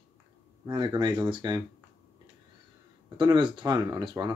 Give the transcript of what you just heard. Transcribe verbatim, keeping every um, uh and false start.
Man, the grenades on this game. I don't know if there's a time limit on this one.